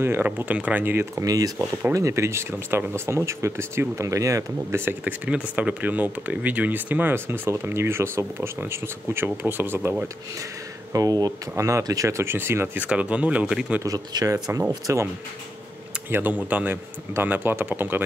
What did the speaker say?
Мы работаем крайне редко. У меня есть плата управления, периодически там ставлю на станочек, я тестирую, там гоняю, там, ну, для всяких экспериментов ставлю определенные опыты. Видео не снимаю, смысла в этом не вижу особо, потому что начнутся куча вопросов задавать. Вот. Она отличается очень сильно от Yescada 2.0, алгоритмы тоже отличаются, но в целом, я думаю, данная плата потом, когда